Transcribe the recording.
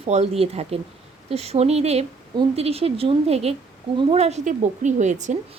ফল দিয়ে থাকেন। তো শনিদেব 29শে জুন থেকে কুম্ভ রাশিতে বক্রি হয়েছেন।